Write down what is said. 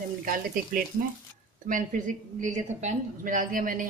हम निकाल लेते एक प्लेट में। तो मैंने फिर से ले लिया था पैन, उसमें डाल दिया मैंने।